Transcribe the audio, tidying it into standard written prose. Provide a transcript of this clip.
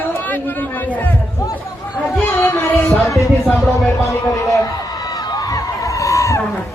એવી જ મારી આશા છે. આજે હવે મારે શાંતિથી સાંભળો મહેરબાની કરીને. હા.